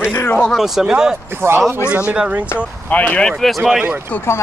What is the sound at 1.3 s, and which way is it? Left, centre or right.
Speech, right.